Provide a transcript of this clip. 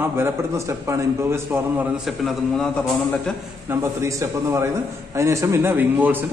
ബലപ്പെടുത്തുന്ന സ്റ്റെപ്പാണ് impervious floor എന്ന് പറയുന്ന സ്റ്റെപ്പിനകത്ത് മൂന്നാമത്തെ Roman letter number 3 step എന്ന് പറയുന്നത്. അതിനുശേഷം പിന്നെ വിങ് വോൾസിന്റെ.